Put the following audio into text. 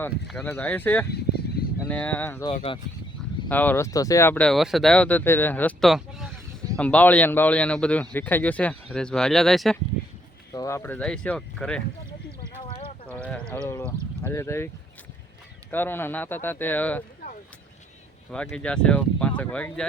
ઘરે જાય છે અને જો કાંઈક આવો રસ્તો છે. આપણે વરસાદ આવ્યો હતો ત્યારે રસ્તો આમ બાવળિયા ને બાવળિયા ને બધું વિખાઈ ગયું છે. હરેશભાઈ હાલ્યા જાય છે. તો હવે આપણે જઈએ છીએ ઘરે. તો હવે હળો હળો હાલ્યા જાય. કરુણા નાતા હતા તે હવે વાગી જશે, 5 વાગી જાય.